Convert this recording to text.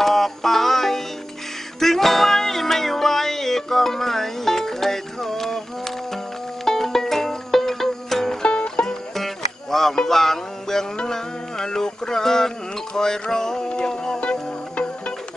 อไป ถึงไม่ไหวก็ไม่เคยท้อ ความหวังเบื้องหน้าลูกร้านคอยรอ